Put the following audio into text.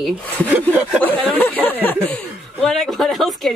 I don't get it. What else can